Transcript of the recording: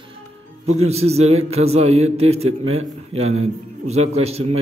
Bugün sizlere kazayı defetme, yani uzaklaştırma